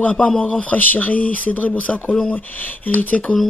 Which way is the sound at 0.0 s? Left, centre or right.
Left.